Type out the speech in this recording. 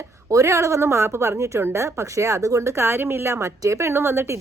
ഒരാൾ വന്ന് മാപ്പ് പറഞ്ഞിട്ടുണ്ട്, പക്ഷേ അതുകൊണ്ട് കാര്യമില്ല. മറ്റേ പെണ്ണും വന്നിട്ട്.